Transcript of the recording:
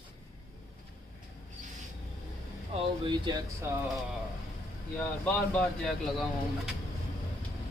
आओ भाई जैक साहब, यार बार बार जैक लगा हुआ हूँ मैं।